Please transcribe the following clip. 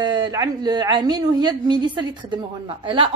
العام العامين وهي ميليسا اللي تخدمه لنا. Elle a.